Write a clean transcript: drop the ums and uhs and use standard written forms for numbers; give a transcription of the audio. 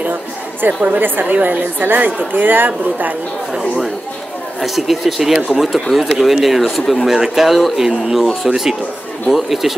Se los pulverizas arriba de la ensalada y te queda brutal. Ah, bueno. Así que estos serían como estos productos que venden en los supermercados en los sobrecitos. Este es